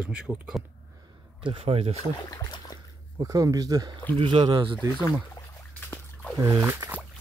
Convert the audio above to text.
Ot de faydası. Bakalım, biz de düz arazideyiz ama.